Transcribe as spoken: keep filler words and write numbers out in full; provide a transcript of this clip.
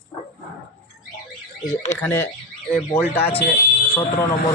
এই যে এখানে এই বোল্টটা আছে সতেরো নম্বর।